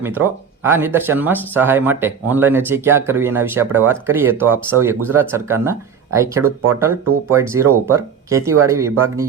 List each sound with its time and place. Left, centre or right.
0.0 s speech: centre
6.7 s speech: centre